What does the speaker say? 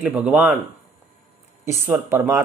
એટલે ભગવાન ઈશ્વર પરમાત્મા.